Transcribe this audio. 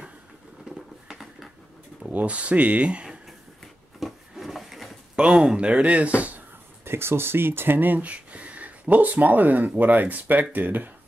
But we'll see. Boom, there it is. Pixel C 10-inch. A little smaller than what I expected.